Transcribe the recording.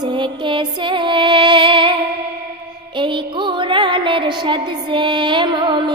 চেখেছে এই কোরআনের স্বাদ যে।